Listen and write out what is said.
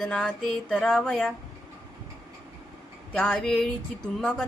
ते तरावया. त्यावेळीची तुम्हा.